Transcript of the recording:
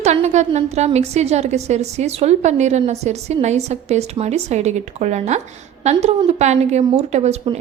ತಣ್ಣಗಾದ ನಂತರ ಮಿಕ್ಸಿ ಜಾರ್ಗೆ ಸೇರಿಸಿ ಸ್ವಲ್ಪ ನೀರನ್ನು ಸೇರಿಸಿ ನೈಸಾಗಿ ಪೇಸ್ಟ್ ಮಾಡಿ ಸೈಡಿಗೆ ಇಟ್ಕೊಳ್ಳೋಣ. ನಂತರ ಒಂದು ಪ್ಯಾನಿಗೆ 3 ಟೇಬಲ್ ಸ್ಪೂನ್.